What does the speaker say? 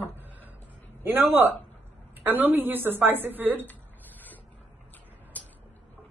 You know what? I'm normally used to spicy food.